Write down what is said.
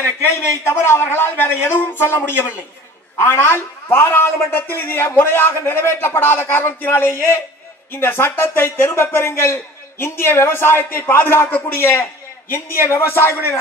கேள்வியை தவிர அவர்களால் வேற எதுவும் சொல்ல முடியவில்லை. ஆனால் பாராளுமன்றத்தில் இது முறையாக நிறைவேற்றப்படாத காரணத்தினாலேயே இந்த சட்டத்தை திரும்ப பெறுங்கள், இந்திய விவசாயத்தை பாதுகாக்கக்கூடிய இந்திய விவசாயிகளுடைய.